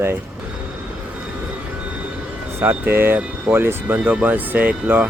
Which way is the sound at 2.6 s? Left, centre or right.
Right.